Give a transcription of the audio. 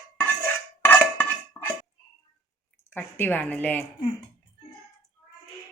കട്ടി വേണല്ലേ?